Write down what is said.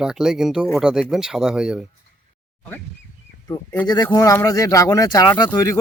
রাখলে কিন্তু ওটা দেখবেন সাদা হয়ে যাবে। তো এই যে দেখুন, আমরা যে ড্রাগনের চারাটা তৈরি।